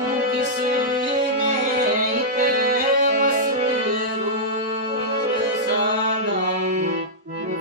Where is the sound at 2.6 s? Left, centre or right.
Right.